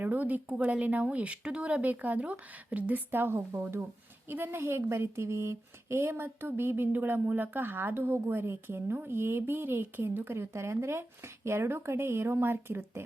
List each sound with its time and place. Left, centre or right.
0.0 s speech: right
10.5 s speech: right